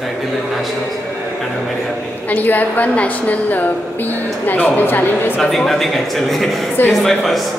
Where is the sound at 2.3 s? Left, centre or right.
Left.